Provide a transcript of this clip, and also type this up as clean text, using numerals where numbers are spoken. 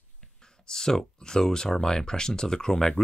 So those are my impressions of the Chromag